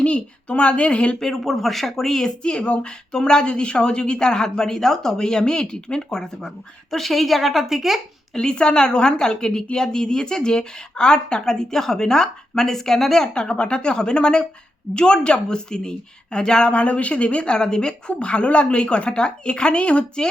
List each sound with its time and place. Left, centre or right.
0.0 s a woman's voice: left
1.2 s speech: centre
2.4 s a woman's voice: left; by 8.0 s centre
8.4 s a woman's voice: left